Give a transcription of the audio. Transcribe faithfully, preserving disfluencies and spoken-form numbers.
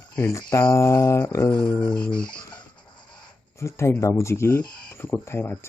일단 음, 풀타임 나무지기, 불꽃타임.